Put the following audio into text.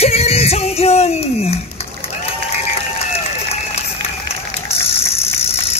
김정균.